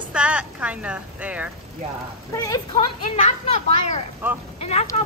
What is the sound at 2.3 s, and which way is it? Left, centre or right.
Speech, centre.